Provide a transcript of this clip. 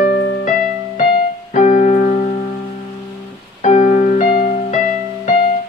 (no speech)